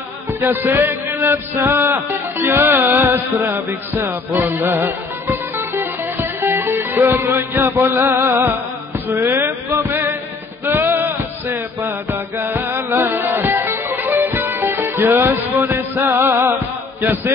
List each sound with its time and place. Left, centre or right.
0.5 s music: right
9.1 s a sound: right
10.6 s music: right